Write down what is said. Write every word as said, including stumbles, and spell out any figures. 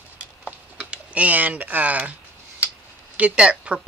And uh, get that prepared.